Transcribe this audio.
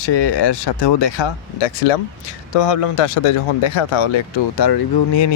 এর সাথেও দেখছিলাম। তো ভাবলাম তার সাথে যখন দেখা তাহলে একটু তার রিভিউ নিয়ে।